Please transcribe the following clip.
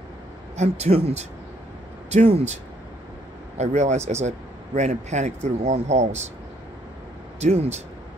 I'm doomed. Doomed, I realized as I ran in panic through the long halls. Doomed.